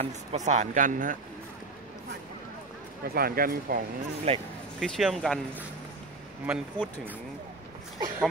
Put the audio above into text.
ประสานกันฮะ ประสานกันของเหล็กที่เชื่อมกัน มันพูดถึง ความ